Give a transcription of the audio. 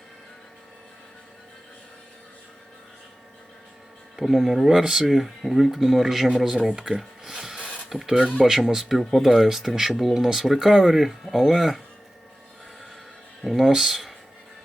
По номеру версії увімкнено режим розробки. Тобто, як бачимо, співпадає з тим, що було в нас в recovery, але у нас.